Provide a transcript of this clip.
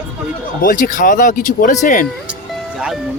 বলছি খাওয়া দাওয়া কিছু করেছেন? যার মনে।